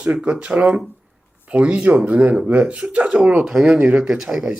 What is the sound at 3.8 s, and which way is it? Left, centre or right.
Speech, right.